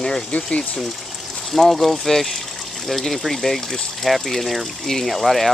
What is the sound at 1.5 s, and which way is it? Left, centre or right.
Speech, centre.